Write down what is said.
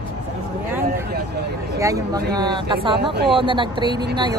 Ayan. Yan yung mga kasama ko na nag-training ngayon.